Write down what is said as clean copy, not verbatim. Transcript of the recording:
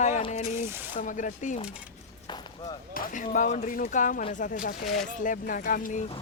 અને એની સમગ્ર ટીમ બાઉન્ડ્રીનું કામ અને સાથે સાથે સ્લેબના કામની.